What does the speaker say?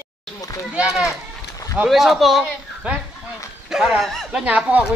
Kowe sapa? Heh? Para, lah nyapa kok.